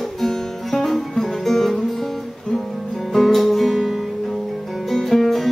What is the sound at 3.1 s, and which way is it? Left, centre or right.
Music, centre.